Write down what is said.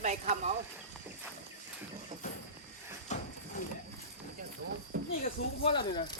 ใบคำเอา นี่ก็สูงพอแล้วนี่นะ